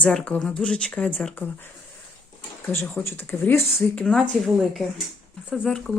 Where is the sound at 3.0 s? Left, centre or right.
Left.